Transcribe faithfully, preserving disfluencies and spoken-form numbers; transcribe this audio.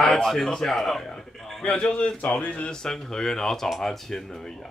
他签下来啊。没有，就是找律师生合约，然后找他签而已啊。